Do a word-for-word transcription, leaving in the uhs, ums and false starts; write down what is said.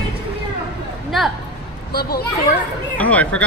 No. Level four. Oh, I forgot.